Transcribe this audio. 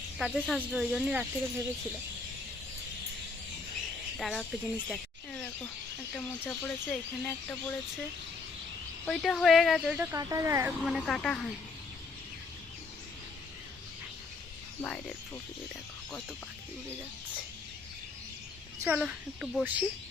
কাজে সাজবে, ওই জন্যই রাত্রিরে ভেবেছিল। তারা একটা জিনিস দেখ, দেখো একটা মোচা পড়েছে, এখানে একটা পড়েছে, ওইটা হয়ে গেছে, ওইটা কাটা যায়, মানে কাটা হয়। বাইরের প্রকৃতি দেখো কত পাখি উড়ে যাচ্ছে। চলো একটু বসি।